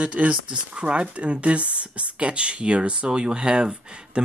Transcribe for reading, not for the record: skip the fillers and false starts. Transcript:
It is described in this sketch here. So you have the